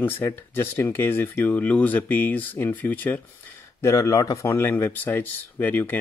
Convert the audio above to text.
Set just in case if you lose a piece in future. There are a lot of online websites where you can